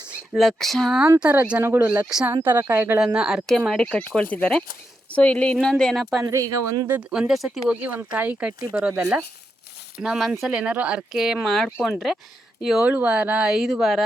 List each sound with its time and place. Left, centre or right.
0.3 s speech: centre
1.2 s speech: right
3.2 s speech: centre
3.8 s speech: centre
6.2 s speech: right
7.1 s speech: centre
7.8 s speech: right
10.0 s speech: centre
11.1 s speech: centre
12.8 s speech: centre